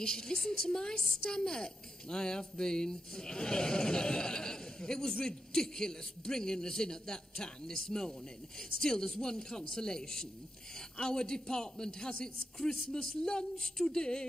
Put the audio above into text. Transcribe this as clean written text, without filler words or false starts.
You should listen to my stomach. I have been. It was ridiculous bringing us in at that time this morning. Still, there's one consolation. Our department has its Christmas lunch today.